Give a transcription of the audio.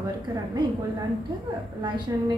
Cover කරන්න ඒගොල්ලන්ට licence.